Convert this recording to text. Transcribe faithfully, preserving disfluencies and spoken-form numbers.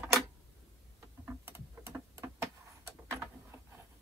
(no speech)